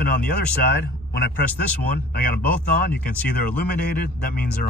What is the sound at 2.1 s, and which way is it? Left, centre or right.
A man's voice, left.